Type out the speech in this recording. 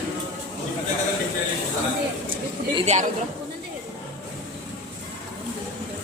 ಇದು ಯಾರಾದ್ರು?